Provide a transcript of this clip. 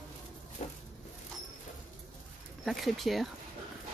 La crêpière.